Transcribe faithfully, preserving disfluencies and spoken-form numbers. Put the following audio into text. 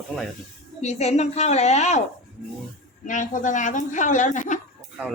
เท่าไหร่ครับ present ต้องเข้าแล้ว อืม งานโฆษณาต้องเข้าแล้วนะ เข้า